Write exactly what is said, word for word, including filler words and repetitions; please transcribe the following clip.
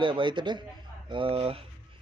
Baitade.